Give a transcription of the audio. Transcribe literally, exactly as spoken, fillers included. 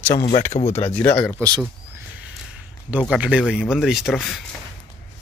में बैठ कर बहुत राजी रहा अगर पशु। दो कटड़े वही बंद इस तरफ।